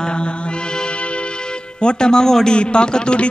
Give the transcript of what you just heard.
ஓட்டமா ஓடி பார்க்க துடி.